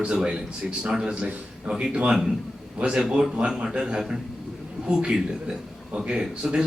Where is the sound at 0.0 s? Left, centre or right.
Centre.